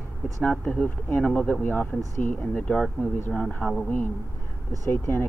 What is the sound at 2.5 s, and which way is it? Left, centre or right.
Speech, left.